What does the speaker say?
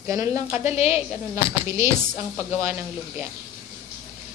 Ganun lang kadali, ganun lang kabilis ang paggawa ng lumpia.